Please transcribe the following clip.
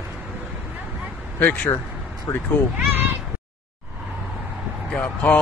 picture. Pretty cool. Got Paul.